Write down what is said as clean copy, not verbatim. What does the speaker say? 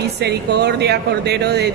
Misericordia, Cordero de